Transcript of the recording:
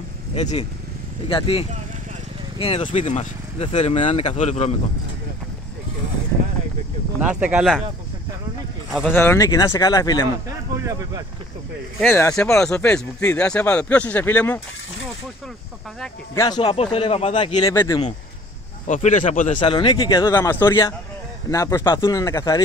Έτσι, γιατί είναι το σπίτι μας. Δεν θέλουμε να είναι καθόλου βρώμικο. Να είστε καλά. Από Θεσσαλονίκη, να είστε καλά, φίλε μου. Έλα, να σε βάλω στο Facebook. Τι, να σε βάλω. Ποιος είσαι, φίλε μου; Είμαι ο Απόστολος Παπαδάκης. Γεια σου, Απόστολε Παπαδάκη, λεβέντη μου. Ο φίλος από Θεσσαλονίκη και εδώ τα μαστόρια να προσπαθούν να καθαρίσουν.